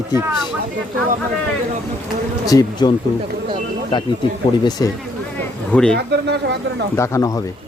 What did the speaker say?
জীবজন্তু প্রাকৃতিক পরিবেশে ঘুরে দেখানো হবে।